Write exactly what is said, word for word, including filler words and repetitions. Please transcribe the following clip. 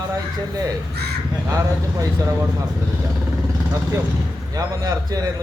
ഞായറാഴ്ച അല്ലേ? ഞായറാഴ്ച പൈസ ഇടപാട് നടത്തലില്ല. സത്യം. ഞാൻ വന്ന ഇറച്ചി വരെ.